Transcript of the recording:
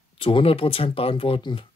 Zu 100% beantworten.